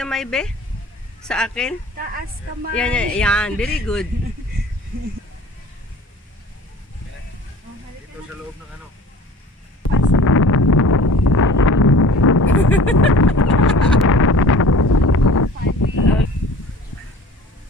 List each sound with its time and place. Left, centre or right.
0.0 s speech: centre
2.8 s speech: centre
9.9 s wind: left